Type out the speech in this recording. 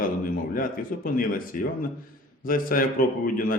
Немовлят і зупинилася. Іоанн засяяв проповіді.